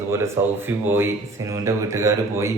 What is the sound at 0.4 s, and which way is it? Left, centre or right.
Speech, centre.